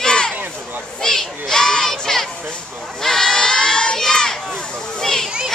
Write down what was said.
Hands are like white. Yeah.